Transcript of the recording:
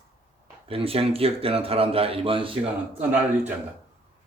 평생 기억되는 탈환자 이번 시간은 떠날 리자입니다.